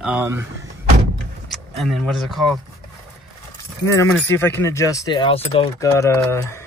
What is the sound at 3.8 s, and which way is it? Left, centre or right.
Speech, centre.